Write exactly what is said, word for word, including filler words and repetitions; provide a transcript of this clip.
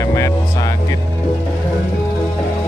Met sakit.